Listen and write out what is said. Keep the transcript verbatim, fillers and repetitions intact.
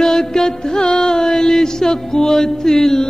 تركتها لشقوة.